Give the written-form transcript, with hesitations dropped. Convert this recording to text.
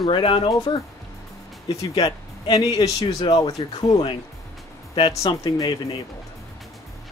Right on over. If you've got any issues at all with your cooling, that's something they've enabled.